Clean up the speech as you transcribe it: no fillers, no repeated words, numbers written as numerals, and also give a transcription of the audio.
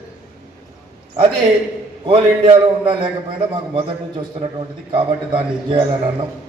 అది కోల్ ఇండియాలో ఉన్నా లేకపోయినా మాకు మొదటి నుంచి వస్తున్నటువంటిది కాబట్టి దాన్ని ఇది చేయాలని అన్నాం.